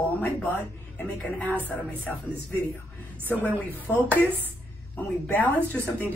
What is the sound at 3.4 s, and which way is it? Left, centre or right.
Speech, left.